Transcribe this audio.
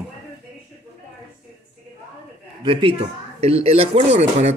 Repito, el acuerdo reparatorio.